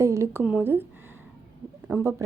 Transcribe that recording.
இழுக்கும் போது ரொம்ப.